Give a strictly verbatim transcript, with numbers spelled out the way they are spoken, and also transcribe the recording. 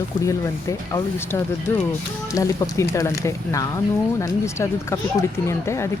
ಕುಡಿಯಲ್ವಂತೆ, ಅವಳಿಗೆ ಇಷ್ಟ ಆದದ್ದು ಲಾಲಿಪಾಪ್ ತಿಂತಾಳಂತೆ. ನಾನು ನನಗಿಷ್ಟ ಆದದ್ದು ಕಾಫಿ ಕುಡಿತೀನಿ ಅಂತೆ. ಅದಕ್ಕೆ.